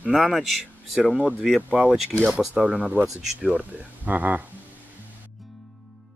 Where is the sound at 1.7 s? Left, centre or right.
Centre.